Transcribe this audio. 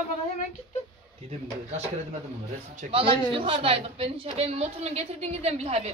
Bana hemen gittim. Dedim kaç kere demedim bunu resim çekin. Vallahi biz yukarıdaydık. Ben motorunu getirdiğinizden bile haberim.